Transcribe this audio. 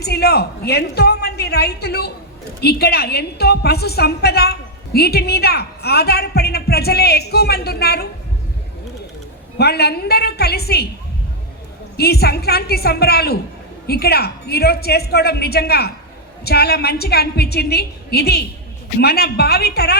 లో ఎంతో మంది రైతులు, ఇక్కడ ఎంతో పశు సంపద, వీటి మీద ఆధారపడిన ప్రజలే ఎక్కువ మంది ఉన్నారు. వాళ్ళందరూ కలిసి ఈ సంక్రాంతి సంబరాలు ఇక్కడ ఈరోజు చేసుకోవడం నిజంగా చాలా మంచిగా అనిపించింది. ఇది మన భావి తరాల.